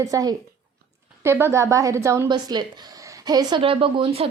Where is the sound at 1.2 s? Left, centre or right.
Right.